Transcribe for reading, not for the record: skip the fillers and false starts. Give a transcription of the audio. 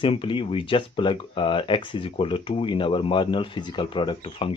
Simply we just plug x is equal to 2 in our marginal physical product function.